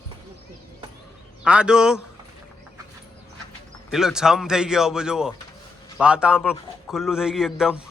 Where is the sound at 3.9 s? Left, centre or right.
Centre.